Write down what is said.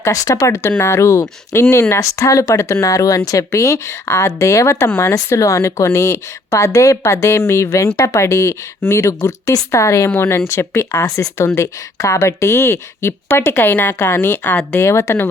కష్టపడుతున్నారు, ఇన్ని నష్టాలు పడుతున్నారు అని చెప్పి ఆ దేవత మనస్సులో అనుకొని పదే పదే మీ వెంట పడి మీరు గుర్తిస్తారేమోనని చెప్పి ఆశిస్తుంది. కాబట్టి ఇప్పటికైనా కానీ ఆ దేవతను.